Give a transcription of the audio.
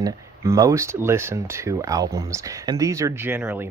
Most listened to albums, and these are generally